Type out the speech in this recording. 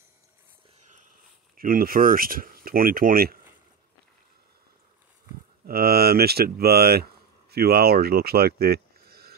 June the 1st, 2020. I missed it by a few hours. Looks like the